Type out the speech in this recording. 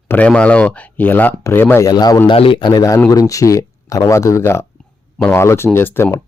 ప్రేమ ఎలా ఉండాలి అనే దాని గురించి తర్వాతగా మనం ఆలోచన చేస్తే.